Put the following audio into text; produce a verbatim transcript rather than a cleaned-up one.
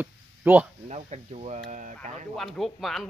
Chua. Nấu canh chua cá. Chú anh ruột mà anh.